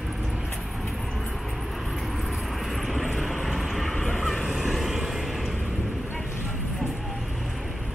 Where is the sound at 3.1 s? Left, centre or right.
Centre.